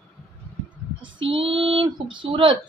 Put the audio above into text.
हसीन खूबसूरत।